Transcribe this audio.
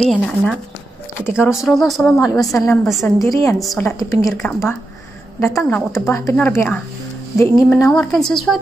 Anak-anak, ketika Rasulullah SAW bersendirian solat di pinggir Kaabah, datanglah Utbah bin Rabi'ah. Dia ingin menawarkan sesuatu.